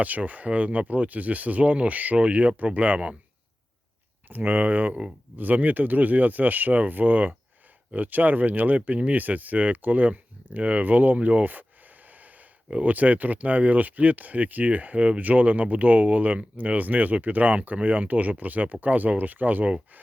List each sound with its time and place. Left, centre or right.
0.0 s speech: right
4.3 s speech: right